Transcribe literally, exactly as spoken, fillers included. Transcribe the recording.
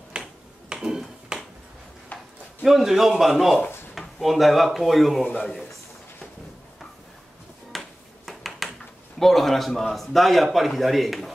よんじゅうよんばんの問題はこういう問題です。ボールを離します。台やっぱり左へ行きま